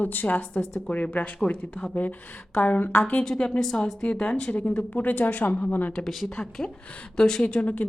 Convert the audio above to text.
হচ্ছে আস্তে আস্তে করে ব্রাশ করে দিতে হবে, কারণ আগে যদি আপনি সস দিয়ে দেন সেটা কিন্তু পুড়ে যাওয়ার সম্ভাবনাটা বেশি থাকে। তো সেই জন্য কিন্তু।